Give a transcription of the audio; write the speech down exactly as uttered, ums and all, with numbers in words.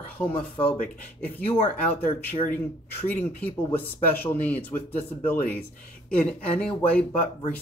Homophobic, if you are out there treating, treating people with special needs, with disabilities, in any way but